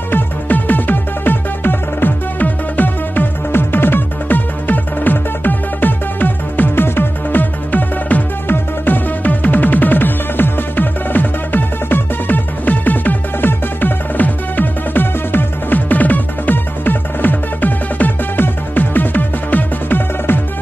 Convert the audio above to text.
(no speech)